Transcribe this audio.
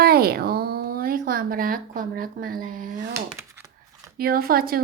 ย โอ้ยความรักความรักมาแล้ว Wheel of Fortune.